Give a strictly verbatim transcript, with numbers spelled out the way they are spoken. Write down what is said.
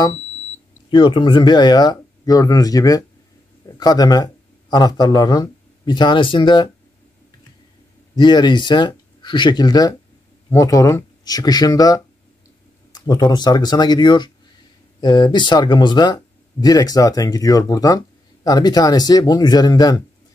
Diyotumuzun bir ayağı gördüğünüz gibi kademe anahtarlarının bir tanesinde, diğeri ise şu şekilde motorun çıkışında, motorun sargısına gidiyor. Ee, bir sargımız da direkt zaten gidiyor buradan. Yani bir tanesi bunun üzerinden.